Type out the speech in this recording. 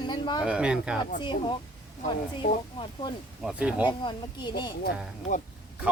แม่นบ่ เออ แม่นครับ งวด46งวด46งวดพุ่น งวด46 แม่นงวดเมื่อกี้นี่ งวด งวด